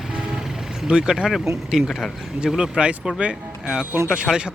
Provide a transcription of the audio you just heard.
2 কাঠার এবং 3 কাঠার, যেগুলোর প্রাইস পড়বে কোনোটা 7.5।